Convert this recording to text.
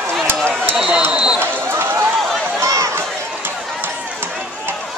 Come on.